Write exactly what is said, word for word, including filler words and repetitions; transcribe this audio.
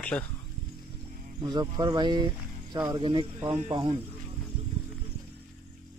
मुझफ्फरभाईचा organic form पाहून.